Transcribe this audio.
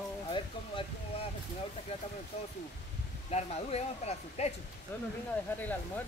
A ver cómo va a gestionar ahorita que ya estamos en todo la armadura, vamos para su techo. Solo vino a dejar el almuerzo.